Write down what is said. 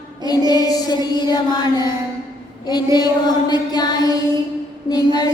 എന്റെ ശരീരമാണ്. എന്റെ ഓർമ്മയ്ക്കായി നിങ്ങൾ.